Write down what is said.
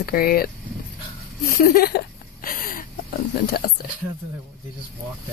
Great. Fantastic. They just walked.